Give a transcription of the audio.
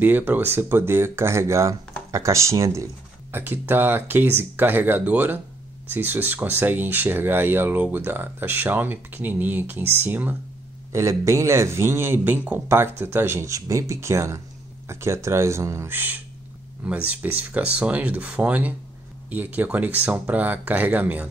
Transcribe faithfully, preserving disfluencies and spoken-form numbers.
B para você poder carregar a caixinha dele. Aqui está a case carregadora. Não sei se vocês conseguem enxergar aí a logo da, da Xiaomi, pequenininha aqui em cima. Ela é bem levinha e bem compacta, tá, gente? Bem pequena. Aqui atrás uns, umas especificações do fone e aqui a conexão para carregamento.